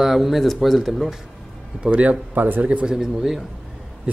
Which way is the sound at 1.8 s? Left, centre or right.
Right.